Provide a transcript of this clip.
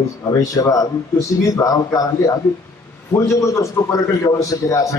हवाई सेवाहरू त्यो सीमित भएको कारणले हामीले खोजेको जस्तो पर्यटक ल्याउन सकिरहेको छैन।